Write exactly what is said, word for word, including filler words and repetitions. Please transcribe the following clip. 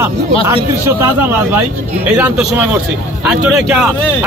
আটত্রিশশো তাজা মাছ ভাই, এই জানতো সময় মরছি। আটশো টাকা।